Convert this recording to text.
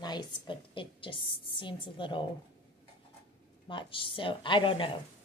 Nice, but it just seems a little much. So I don't know.